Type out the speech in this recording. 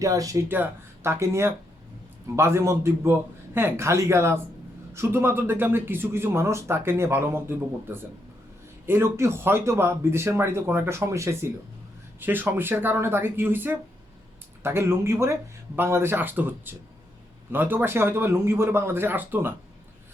সেটা তাকে নিয়ে বাজে মন্তব্য, হ্যাঁ, গালিগালাজ। শুধুমাত্র দেখলাম যে কিছু কিছু মানুষ তাকে নিয়ে ভালো মন্তব্য করতেছেন। এই লোকটি হয়তোবা বিদেশের মাটিতে কোনো একটা সমস্যা ছিল, সেই সমস্যার কারণে তাকে কি হয়েছে, তাকে লুঙ্গি পরে বাংলাদেশে আসতে হচ্ছে। নয়তোবা সে হয়তোবা লুঙ্গি পরে বাংলাদেশে আসতো না।